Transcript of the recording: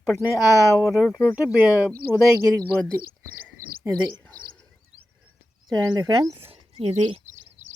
ఆ రూట్ ఉదయగిరికి పోద్ది ఇది. చూడండి ఫ్రెండ్స్, ఇది.